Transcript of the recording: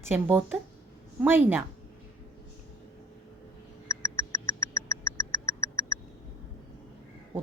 ചെമ്പോത്ത് മൈന.